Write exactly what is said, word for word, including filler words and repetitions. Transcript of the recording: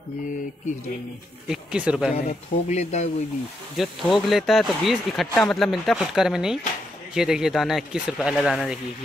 ये इक्कीस रुपये में। इक्कीस रुपए में। थोक लेता है कोई बीस। जो थोक लेता है तो बीस, इकट्ठा मतलब मिलता है, फुटकर में नहीं। ये देखिए दाना इक्कीस रुपये वाला दाना देखिए।